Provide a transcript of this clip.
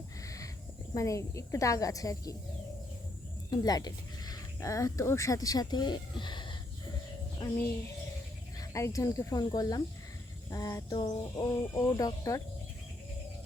মানে একটু দাগ আছে আর কি ব্লাডের। তো ওর সাথে সাথে আমি আরেকজনকে ফোন করলাম, তো ও ডক্টর।